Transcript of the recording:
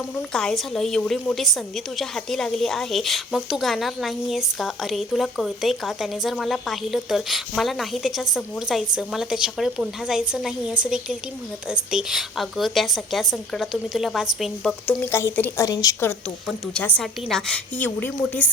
म्हणून काय झालं? एवढी मोठी संधी तुझ्या हाती लागली आहे, मग तू गाणार नाही आहेस का? अरे तुला कळतंय का, त्याने जर मला पाहिलं तर? मला नाही त्याच्यासमोर जायचं, मला त्याच्याकडे पुन्हा जायचं नाही, असं देखील ती म्हणत असते. अगं त्या सगळ्या संकटातून मी तुला वाचवेन, बघतो मी काहीतरी अरेंज करतो, पण तुझ्यासाठी ना ही एवढी मोठी.